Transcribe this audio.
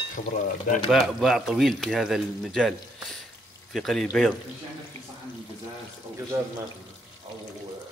خبرة دائمة. باع طويل في هذا المجال في قلي البيض. في عندك في صحن قزاز أو قزاز ما في. أو.